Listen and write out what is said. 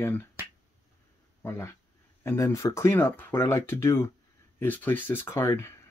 Again, voila. And then for cleanup, what I like to do is place this card.